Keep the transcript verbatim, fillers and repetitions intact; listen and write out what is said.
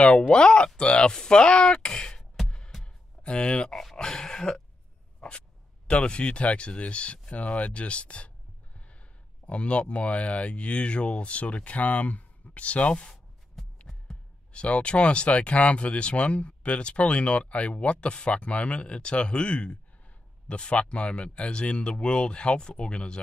What the fuck? And I've done a few takes of this, and I just, I'm not my uh, usual sort of calm self. So I'll try and stay calm for this one, but it's probably not a what the fuck moment, it's a who the fuck moment, as in the World Health Organization.